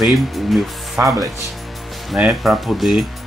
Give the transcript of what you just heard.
phablet, né, para poder